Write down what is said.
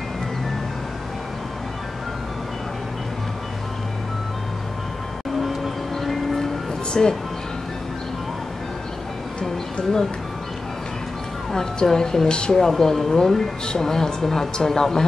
That's it. Done with the look. After I finish here, I'll go in the room, show my husband how it turned out. My